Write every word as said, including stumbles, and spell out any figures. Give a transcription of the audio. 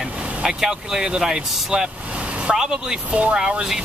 I calculated that I had slept probably four hours each.